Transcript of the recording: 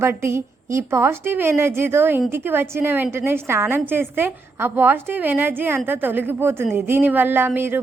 కాబట్టి ఈ పాజిటివ్ ఎనర్జీతో ఇంటికి వచ్చిన వెంటనే స్నానం చేస్తే ఆ పాజిటివ్ ఎనర్జీ అంతా తొలగిపోతుంది. దీనివల్ల మీరు